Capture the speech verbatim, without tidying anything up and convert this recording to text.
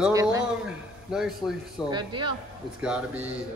Coming along nicely, so. Good deal. It's gotta be.